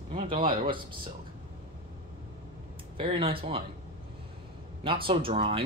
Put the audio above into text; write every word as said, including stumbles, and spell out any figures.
I'm not gonna lie, there was some silk. Very nice wine. Not so drying.